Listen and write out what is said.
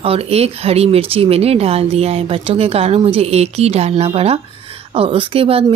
और एक हरी मिर्ची मैंने डाल दिया है। बच्चों के कारण मुझे एक ही डालना पड़ा। और उसके बाद।